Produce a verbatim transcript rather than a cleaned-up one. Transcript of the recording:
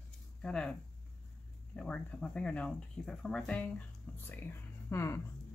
Gotta get where I can put my fingernail to keep it from ripping. Let's see. Hmm.